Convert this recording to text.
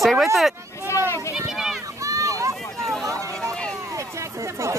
Stay with it. Take it.